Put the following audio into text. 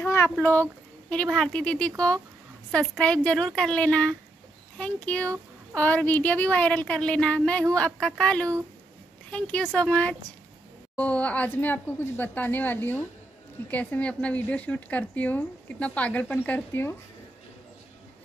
हो आप लोग मेरी भारती दीदी को सब्सक्राइब ज़रूर कर लेना, thank you. और वीडियो भी वायरल कर लेना। मैं हूँ आपका Kalu, thank you so much. तो आज मैं आपको कुछ बताने वाली हूँ कि कैसे मैं अपना वीडियो शूट करती हूँ, कितना पागलपन करती हूँ।